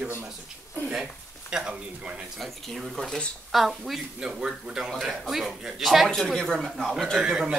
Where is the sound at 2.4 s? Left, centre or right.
Centre.